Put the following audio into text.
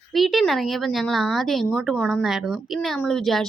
വീട്ടിൽ നിന്ന് ഇറങ്ങിയപ്പോൾ ഞങ്ങൾ ആദ്യം എങ്ങോട്ട് പോകണം എന്നായിരുന്നു. പിന്നെ നമ്മൾ വിചാരിച്ചു.